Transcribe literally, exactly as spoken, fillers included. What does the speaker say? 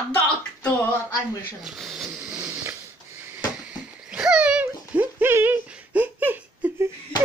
Doctor! Hai mă, așa.